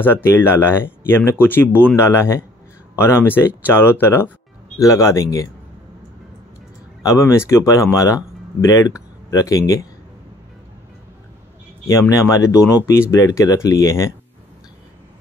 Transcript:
सा तेल डाला है, ये हमने कुछ ही बूंद डाला है और हम इसे चारों तरफ लगा देंगे। अब हम इसके ऊपर हमारा ब्रेड रखेंगे। ये हमने हमारे दोनों पीस ब्रेड के रख लिए हैं।